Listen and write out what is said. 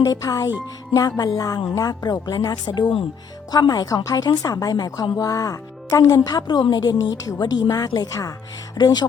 ได้ไพ่นาคบัลลังก์นาคปรกและนาคสะดุ้ง ความหมายของไพ่ทั้ง3ใบหมายความว่า การเงินภาพรวมในเดือนนี้ถือว่าดีมากเลยค่ะ เรื่องโชค